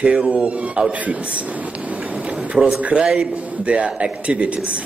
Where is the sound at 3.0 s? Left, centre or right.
Centre.